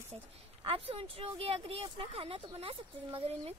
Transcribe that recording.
आप सोच रहे होगे अगर ये अपना खाना तो बना सकते थे, मगर इनमें।